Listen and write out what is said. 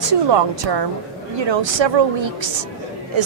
Too long term, several weeks is.